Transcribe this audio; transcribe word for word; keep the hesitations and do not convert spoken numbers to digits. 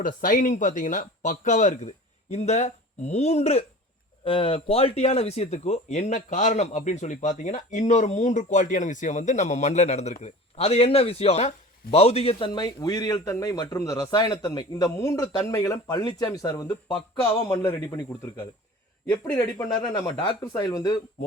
Signing பார்த்தீங்கன்னா பக்காவாக இருக்குது. இந்த மூன்று குவாலிட்டியான விஷயத்துக்கும் என்ன காரணம் அப்படின்னு சொல்லி பார்த்தீங்கன்னா, இன்னொரு மூன்று குவாலிட்டியான விஷயம் வந்து நம்ம மண்ணில் நடந்திருக்குது. அது என்ன விஷயம்? பௌதிகத்தன்மை, உயிரியல் தன்மை மற்றும் இந்த ரசாயனத்தன்மை. இந்த மூன்று தன்மைகளும் பழனிசாமி சார் வந்து பக்காவா மண்ணில் ரெடி பண்ணி கொடுத்துருக்காரு. எப்படி ரெடி பண்ணாருன்னா, நம்ம டாக்டர் சாயில் வந்து.